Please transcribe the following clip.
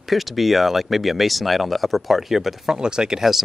Appears to be like maybe a masonite on the upper part here, but the front looks like it has some